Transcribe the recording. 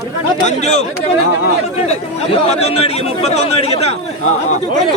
Manju 31 മേടിക്ക്, 31 മേടിക്കട്ടാ.